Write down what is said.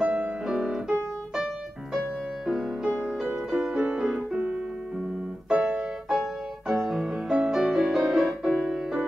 (no speech)